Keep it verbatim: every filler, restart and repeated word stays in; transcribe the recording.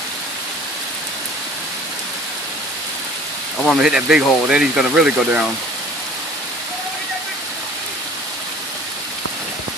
I want him to hit that big hole, then he's gonna really go down.